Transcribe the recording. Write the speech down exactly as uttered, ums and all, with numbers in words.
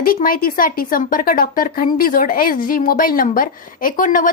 अधिक माहितीसाठी संपर्क doctor Khandijod S G, mobile number एकोणनव्वद.